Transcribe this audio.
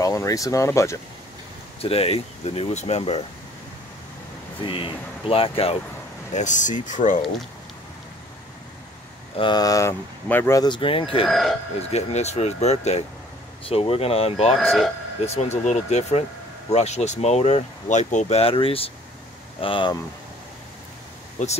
All in Racing on a Budget. Today, the newest member, the Blackout SC Pro. My brother's grandkid is getting this for his birthday, so we're gonna unbox it. This one's a little different. Brushless motor, LiPo batteries. Let's see.